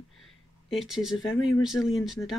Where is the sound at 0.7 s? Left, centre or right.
Centre.